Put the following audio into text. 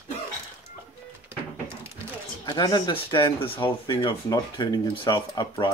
I don't understand this whole thing of not turning himself upright.